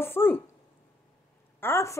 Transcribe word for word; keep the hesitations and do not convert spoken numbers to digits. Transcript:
Fruit. Our